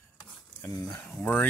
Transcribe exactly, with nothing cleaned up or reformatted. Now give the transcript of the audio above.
And we're